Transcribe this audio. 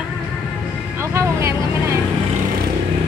เอาเข้าโรงแรมก็ไม่ได้